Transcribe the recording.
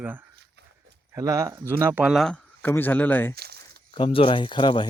ह्याला जुना पाला कमी झालेला आहे, कमजोर आहे, खराब आहे.